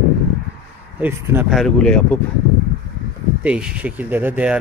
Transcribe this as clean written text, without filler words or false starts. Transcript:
Üstüne pergole yapıp değişik şekilde de değerli.